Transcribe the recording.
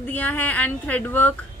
दिया है and thread work.